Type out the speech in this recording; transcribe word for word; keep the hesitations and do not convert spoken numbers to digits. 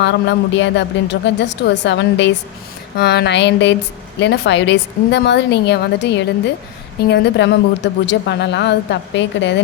வாரம்லாம் முடியாது அப்படின்றவங்க ஜஸ்ட் ஒரு seven days, nine days இல்லைன்னா ஃபைவ் டேஸ் இந்த மாதிரி நீங்கள் வந்துட்டு எழுந்து நீங்கள் வந்து பிரம்ம முகூர்த்த பூஜை பண்ணலாம். அது தப்பே கிடையாது.